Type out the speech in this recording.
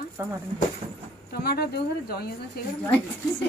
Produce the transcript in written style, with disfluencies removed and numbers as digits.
Tomato. Tomato ଯୋଉ ଘରେ ଜଇଁ ଅଛି, ସେଇ ଘରେ।